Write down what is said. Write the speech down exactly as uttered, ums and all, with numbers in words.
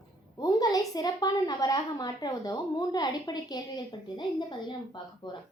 உங்களை சிறப்பான நபராக மாற்ற உதவும் மூன்று அடிப்படை கேள்விகள் பற்றி தான் இந்த பதிவில் நம்ம பார்க்க போகிறோம்.